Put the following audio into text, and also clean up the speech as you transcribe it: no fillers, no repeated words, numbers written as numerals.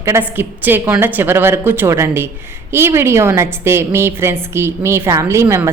ఇక్కడ స్కిప్ చేయకుండా చివరి వరకు చూడండి. ఈ వీడియో నచ్చితే మీ ఫ్రెండ్స్కి, మీ ఫ్యామిలీ మెంబర్స్.